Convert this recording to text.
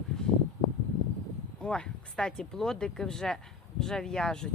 Ой, кстати, плодики вже в'яжуть.